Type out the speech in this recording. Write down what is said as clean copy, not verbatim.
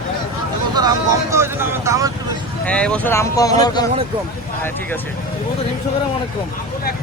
এবছর আম কম তো, ওই জন্য আমের দাম একটু বেশি। হ্যাঁ, এবছর আম কম হওয়ার কারণে। অনেক কম। হ্যাঁ, ঠিক আছে। এবছর হিমসাগর আম অনেক কম।